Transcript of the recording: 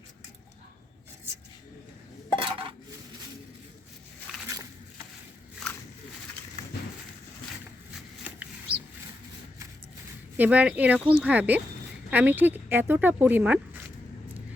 এবার এরকমভাবে আমি ঠিক এতটা পরিমাণ।